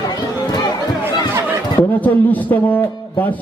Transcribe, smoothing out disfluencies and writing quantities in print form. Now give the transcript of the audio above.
39তম।